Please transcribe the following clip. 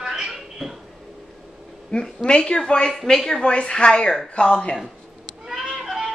Make your voice higher. Call him.